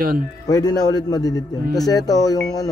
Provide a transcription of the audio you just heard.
Yun. Pwede na ulit ma-delete yun. Kasi ito yung ano,